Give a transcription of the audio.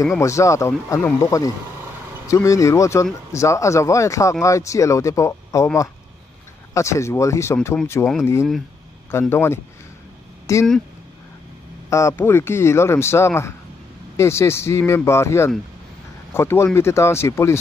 Engemaw zat an awm bawk a ni. Chumi ni rual chuan a zavai a thlak ngai chiah lo te pawh a awm a, a chhe zual hi 30 chuang niin kan dawng a ni. Tin, Pu Ricky Lalremsanga HSC member hian khawtual mite tan silpauline.